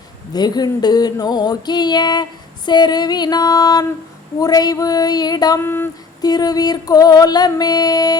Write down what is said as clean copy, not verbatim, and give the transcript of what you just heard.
வெகுண்டு நோக்கிய செருவினான் உறைவு இடம் திருவிற்கோலமே.